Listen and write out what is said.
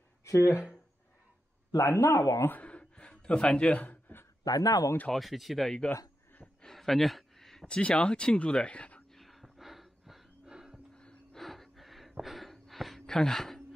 是兰纳王，反正兰纳王朝时期的一个，反正吉祥庆祝的，看看。